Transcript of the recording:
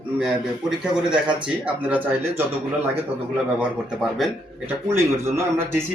পরীক্ষা করে দেখাচ্ছি, আপনারা চাইলে যতগুলো লাগে ততগুলো ব্যবহার করতে পারবেন। এটা কুলিং এর জন্য আমরা ডিসি।